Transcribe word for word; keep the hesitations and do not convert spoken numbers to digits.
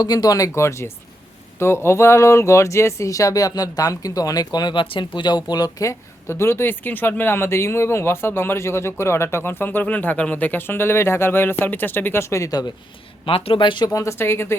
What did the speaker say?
কিন্তু অনেক গর্জিয়াস। তো ওভারঅল গর্জিয়াস হিসাবে আপনার দাম কিন্তু অনেক কমে পাচ্ছেন পূজা উপলক্ষে। তো দ্রুত স্ক্রিনশট মেরে আমাদের ইমো এবং হোয়াটসঅ্যাপ নাম্বারে যোগাযোগ করে অর্ডারটা কনফার্ম করে ফেলুন। ঢাকার মধ্যে cash on delivery, ঢাকার বাইরে সার্ভিস চার্জটা বিকাশ করে দিতে হবে। মাত্র বাইশশো পঞ্চাশ টাকায় কিন্তু।